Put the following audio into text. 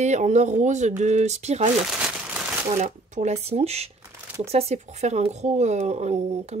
En or rose de spirale. Voilà, pour la cinch. Donc ça, c'est pour faire un gros, comme